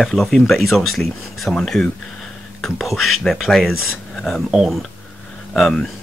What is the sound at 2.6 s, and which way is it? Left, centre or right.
Speech, centre.